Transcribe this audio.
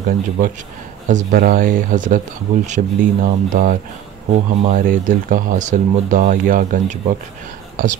गंज बख्श। अज़ बराए हज़रत अबुल शिबली नामदार, हो हमारे दिल का हासिल मुद्दा या गंज बख्श। अज़।